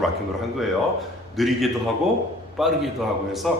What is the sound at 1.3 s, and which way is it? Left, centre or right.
Mantra, centre.